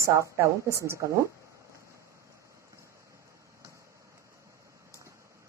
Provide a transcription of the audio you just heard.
சாஃப்டாகவும் பிசைஞ்சுக்கணும்.